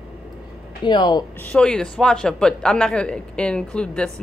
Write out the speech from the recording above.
You know, show you the swatch of, but I'm not going to include this.